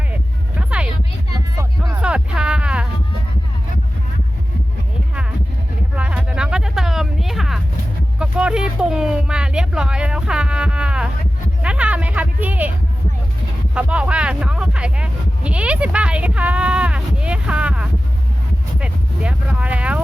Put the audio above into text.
ก็ใส่ นมสดค่ะ นี่ค่ะ เรียบร้อยค่ะแต่น้องก็จะเติมนี่ค่ะ โกโก้ที่ปรุงมาเรียบร้อยแล้วค่ะ น่าทานไหมคะพี่ๆเขาบอกว่าน้องเขาขายแค่20 บาทเองค่ะ นี่ค่ะ เสร็จเรียบร้อยแล้ว